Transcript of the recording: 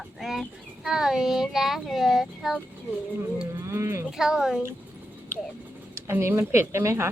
ชอบนี้นะคือชอบ อืม ชอบ อันนี้มันเผ็ดใช่ไหมคะ?